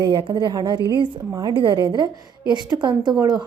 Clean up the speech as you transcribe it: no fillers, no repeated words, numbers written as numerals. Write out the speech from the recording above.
ಯಾಕಂದರೆ ಹಣ ರಿಲೀಸ್ ಮಾಡಿದ್ದಾರೆ ಅಂದರೆ ಎಷ್ಟು ಕಂತುಗಳು.